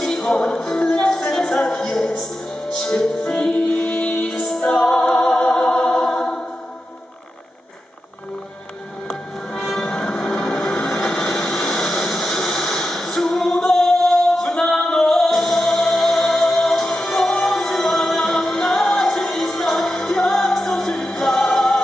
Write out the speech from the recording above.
Koń, lecz w sercach jest świetlista. Cudowna noc posyła nam nadziei znak, jak zorzy blask.